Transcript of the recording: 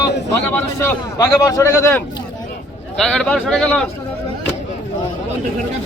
বাঘা 1200, বাঘা 1200 টাকা দেন, 1200 টাকা লন।